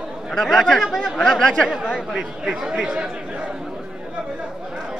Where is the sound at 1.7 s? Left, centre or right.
Centre.